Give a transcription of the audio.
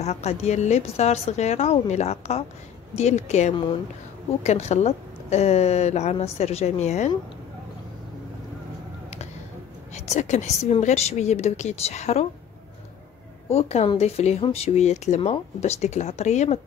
ملعقة ديال الابزار صغيرة وملعقه ديال الكمون، وكنخلط العناصر جميعا حتى كنحس بهم غير شوية بداو كيتشحروا، وكنضيف ليهم شوية الماء باش ديك العطريه ما.